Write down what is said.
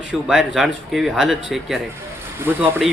શું બહાર જાણશું કેવી હાલત છે અત્યારે, એ બધું આપણે.